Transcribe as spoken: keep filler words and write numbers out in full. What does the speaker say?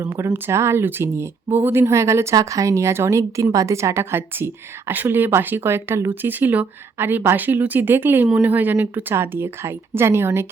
গরম গরম চা আর লুচি নিয়ে। বহুদিন হয়ে গেল চা খাইনি, আজ অনেক দিন বাদে চাটা খাচ্ছি। আসলে বাসি কয়েকটা লুচি ছিল, আর এই বাসি লুচি দেখলেই মনে হয় যেন একটু চা দিয়ে খাই। জানি অনেক।